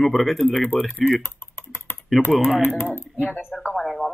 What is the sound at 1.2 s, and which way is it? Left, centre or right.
Typing, left.